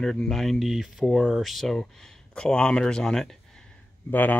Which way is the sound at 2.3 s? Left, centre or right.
Centre.